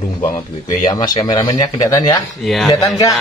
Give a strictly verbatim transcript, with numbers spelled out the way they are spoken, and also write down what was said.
Banget gue ya, Mas kameramennya kelihatan ya? Iya. Kelihatan nggak?